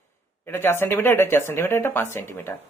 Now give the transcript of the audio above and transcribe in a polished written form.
এটা 4 সেন্টিমিটার, এটা 4 সেন্টিমিটার, এটা 5 সেন্টিমিটার।